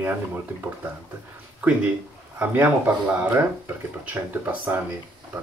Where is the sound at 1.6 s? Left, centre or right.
Right.